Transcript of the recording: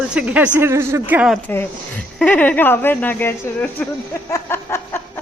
বলছে গ্যাসের ওষুধ খাওয়াতে, খাবে না গ্যাসের ওষুধ।